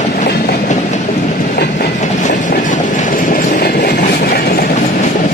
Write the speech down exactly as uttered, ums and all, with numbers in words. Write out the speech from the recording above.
(no speech)